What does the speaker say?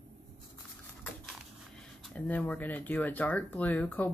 And then we're going to do a dark blue,